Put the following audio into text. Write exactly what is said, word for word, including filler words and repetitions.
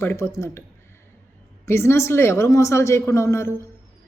పడిపోతున్నట్టు. బిజినెస్లో ఎవరు మోసాలు చేయకుండా ఉన్నారు?